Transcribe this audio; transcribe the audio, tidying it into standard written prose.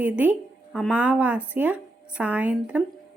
ఇది అమావాస్య సాయంత్రం.